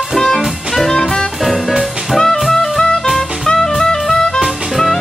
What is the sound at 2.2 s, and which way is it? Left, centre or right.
Music, centre.